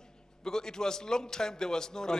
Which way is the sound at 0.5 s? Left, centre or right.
Centre.